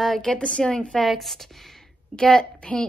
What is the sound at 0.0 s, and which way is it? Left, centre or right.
Speech, centre.